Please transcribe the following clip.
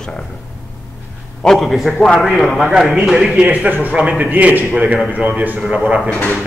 Server. Occhio che se qua arrivano magari 1000 richieste, sono solamente 10 quelle che hanno bisogno di essere elaborate in modo.